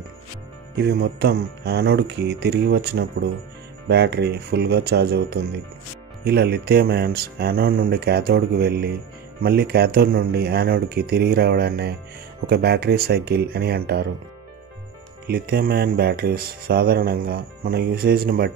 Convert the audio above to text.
ఇవి మొత్తం యానోడ్కి తిరిగి వచ్చినప్పుడు బ్యాటరీ ఫుల్గా ఛార్జ్ అవుతుంది. ఇలా lithium ions anode నుండి క్యాథోడ్కి వెళ్ళి మళ్ళీ క్యాథోడ్ నుండి యానోడ్కి తిరిగి రావడాన్నే ఒక బ్యాటరీ సైకిల్ అని అంటారు. Lithium ion batteries సాధారణంగా మన యూసేజ్ని బట్టి.